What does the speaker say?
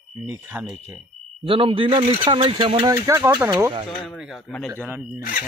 निखा नइखे। जन्मदिना निखा नहीं खे, मने ई क्या कहत ना हो? माने जन्मदिन।